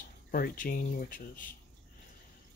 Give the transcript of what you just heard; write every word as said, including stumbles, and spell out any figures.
Bright Jean, which is